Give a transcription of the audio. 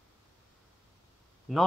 No.